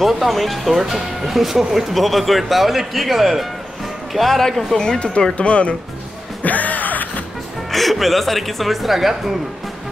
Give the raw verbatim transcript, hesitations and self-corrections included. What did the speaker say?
Totalmente torto. Eu não sou muito bom pra cortar. Olha aqui, galera. Caraca, ficou muito torto, mano. Melhor sair daqui, senão eu vou estragar tudo.